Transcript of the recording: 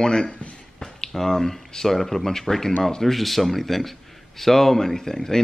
Want it. So I got to put a bunch of break-in miles. There's just so many things. So many things.